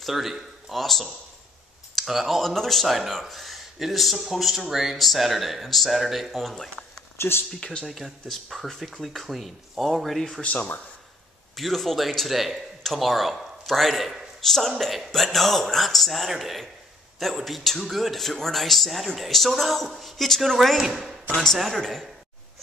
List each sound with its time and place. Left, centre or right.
0.0 s a man's voice: centre
2.4 s speech: centre
7.2 s speech: left
7.8 s speech: centre
10.4 s speech: left
11.5 s speech: centre